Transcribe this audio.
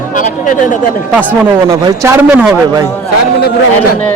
5 মন হবো না ভাই, 4 মন হবে ভাই।